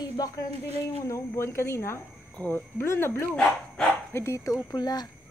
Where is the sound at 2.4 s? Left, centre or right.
Left.